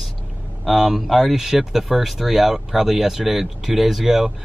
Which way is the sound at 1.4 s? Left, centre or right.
Centre.